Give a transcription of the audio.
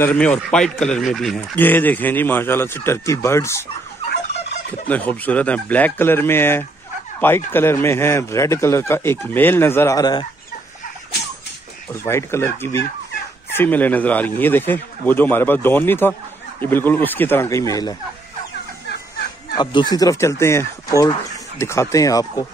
Colour में और white colour में भी हैं। ये देखें जी माशाल्लाह से टर्की बर्ड्स कितने खूबसूरत हैं। ब्लैक कलर में है, वाइट कलर में है, रेड कलर का एक मेल नजर आ रहा है और वाइट कलर की भी फीमेल नजर आ रही है। ये देखें वो जो हमारे पास डॉन नहीं था, ये बिल्कुल उसकी तरह का ही मेल है। अब दूसरी तरफ चलते हैं और दिखाते हैं आपको।